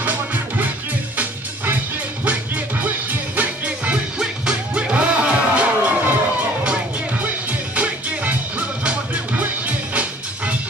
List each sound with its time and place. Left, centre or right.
0.0 s music: right
2.2 s music: right
7.7 s music: centre